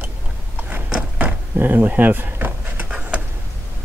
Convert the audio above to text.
And we have